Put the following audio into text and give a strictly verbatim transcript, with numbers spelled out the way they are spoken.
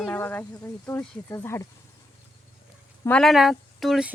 बघा, हे बघा, हे तुळशीचं झाड. मला ना तुळशी.